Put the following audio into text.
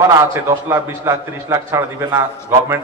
আছে 10 লাখ 20 লাখ 30 লাখ ছাড়া দিবে না গভর্নমেন্ট।